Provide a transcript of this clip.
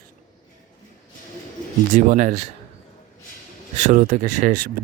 জীবনের শুরু থেকে শেষ।